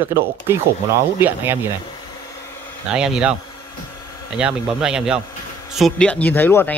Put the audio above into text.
Cái độ kinh khủng của nó hút điện anh em nhìn này. Đấy, anh em nhìn không? Đấy nhá, mình bấm ra anh em thấy không? Sụt điện nhìn thấy luôn anh.